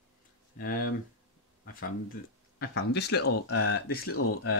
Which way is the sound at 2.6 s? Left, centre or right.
Left.